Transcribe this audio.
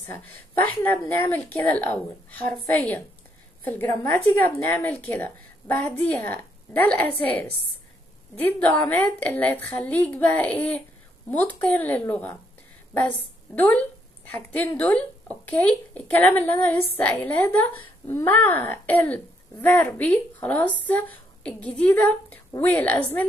فإحنا بنعمل كده الأول حرفيا في ال grammatica بنعمل كده، بعديها ده الأساس، دي الدعامات اللي هتخليك بقى إيه متقن للغة. بس دول الحاجتين دول، okay، الكلام اللي أنا لسه قايلاه ده مع ال verbi خلاص الجديدة والازمنة.